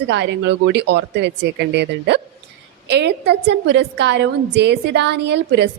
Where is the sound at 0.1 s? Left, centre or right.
Right.